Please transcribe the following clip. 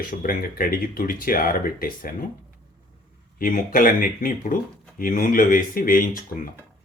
శుభ్రంగా కడిగి తుడిచి ఆరబెట్టేశాను. ఈ ముక్కలన్నిటినీ ఇప్పుడు ఈ నూనెలో వేసి వేయించుకుందాం.